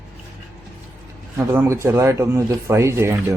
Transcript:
എന്നിട്ട് നമുക്ക് ചെറുതായിട്ടൊന്ന് ഇത് ഫ്രൈ ചെയ്യേണ്ടി.